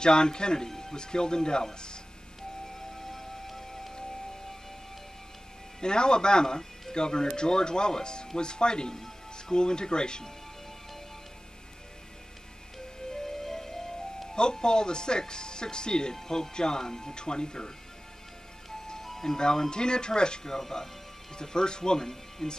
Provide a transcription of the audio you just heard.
John Kennedy was killed in Dallas. In Alabama, Governor George Wallace was fighting school integration. Pope Paul VI succeeded Pope John XXIII. And Valentina Tereshkova is the first woman in